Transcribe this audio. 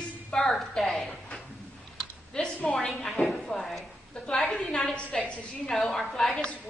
Birthday. This morning, I have a flag. The flag of the United States, as you know, our flag is